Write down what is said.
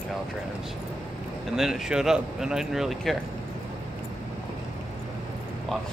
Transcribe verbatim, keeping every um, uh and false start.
Caltrans. And then it showed up, and I didn't really care. Lots.